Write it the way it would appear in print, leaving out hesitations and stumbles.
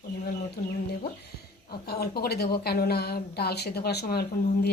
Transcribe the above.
পরিমাণ মতো নুন দেবো, অল্প করে দেবো, কেননা ডাল সেদ্ধ করার সময় অল্প নুন দিয়ে।